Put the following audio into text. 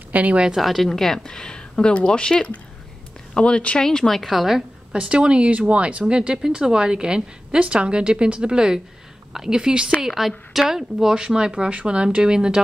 Anywhere that I didn't get. I'm going to wash it. I want to change my colour, but I still want to use white, so I'm going to dip into the white again. This time I'm going to dip into the blue. If you see, I don't wash my brush when I'm doing the